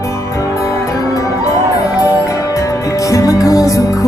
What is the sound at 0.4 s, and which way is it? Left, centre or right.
Music, left.